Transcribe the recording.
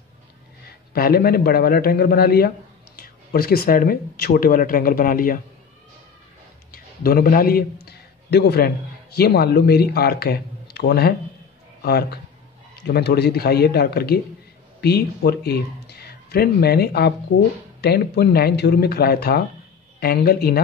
पहले मैंने बड़ा वाला ट्रायंगल बना लिया और इसके साइड में छोटे वाला ट्रायंगल बना लिया, दोनों बना लिए। देखो फ्रेंड, ये मान लो मेरी आर्क है, कौन है? आर्क, जो मैंने थोड़ी सी दिखाई है डार्क करके, P और A। Friend मैंने आपको 10.9 थ्योरम में कराया था एंगल इन।